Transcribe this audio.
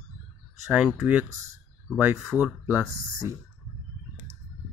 Sine 2x by 4 plus c.